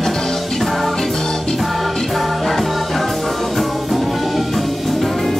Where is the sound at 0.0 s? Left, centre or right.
Centre.